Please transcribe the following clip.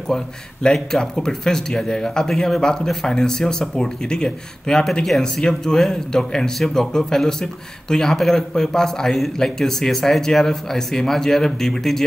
Like आपको preference दिया जाएगा। अब देखिए यहाँ पे बात करते हैं फाइनेंशियल सपोर्ट की, ठीक है। तो यहाँ पे देखिए NCF जो है NCF doctor fellowship, तो यहाँ पे अगर आपके पास like CSIR JRF, ICMR JRF, DBT।